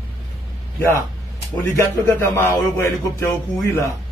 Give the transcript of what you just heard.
Ya. Oligat yo gentan mawon, yo pran elikoptè yo kouri la.